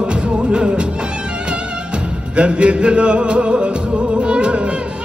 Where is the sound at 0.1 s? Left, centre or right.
Right.